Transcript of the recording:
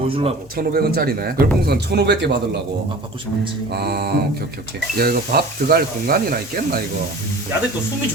보여주려고. 1,500원짜리네. 별풍선 1,500개 받으려고. 아, 받고 싶었지. 아, 오케이 오케이 오케이. 야, 이거 밥 들어갈 공간이나 있겠나 이거? 야들 또 숨이.